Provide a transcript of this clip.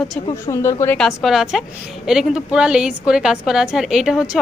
হচ্ছে খুব সুন্দর করে কাজ করা আছে, এটা কিন্তু পুরো লেস করে কাজ করা আছে। আর এটা হচ্ছে।